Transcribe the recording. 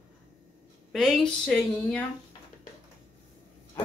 Bem cheinha.